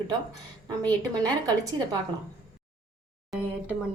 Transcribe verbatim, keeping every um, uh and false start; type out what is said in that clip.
நம்ம எட்டு மணி நேரம் கழித்து இதை பார்க்கலாம். எட்டு மணி.